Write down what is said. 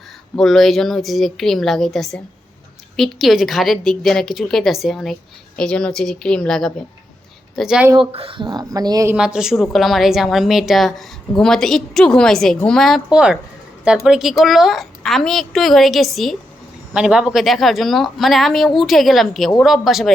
বললো, এই জন্য হচ্ছে যে ক্রিম লাগাইতেছে। পিঠ কি ওই যে ঘাড়ের দিক দিয়ে নাকি চুলকাইতেছে অনেক, এই জন্য হচ্ছে যে ক্রিম লাগাবে। তো যাই হোক, মানে এই মাত্র শুরু করলাম। আর এই যে আমার মেয়েটা ঘুমাতে একটু ঘুমাইছে, ঘুমানোর পর তারপরে কি করলো, আমি একটু ওই ঘরে গেছি মানে বাবুকে দেখার জন্য, মানে আমি উঠে গেলাম কি ওর অভ্যাস আবার।